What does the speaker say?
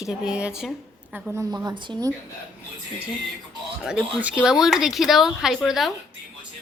খিদে পেয়ে গেছে, এখনও মা আসেনি। আমাদের পুচকে বাবু, একটু দেখিয়ে দাও, হাই করে দাও।